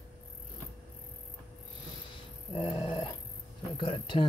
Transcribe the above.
So I've got it turned.